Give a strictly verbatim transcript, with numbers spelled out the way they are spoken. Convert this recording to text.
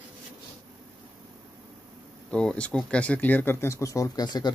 तो इसको कैसे क्लियर करते हैं, इसको सॉल्व कैसे करते हैं।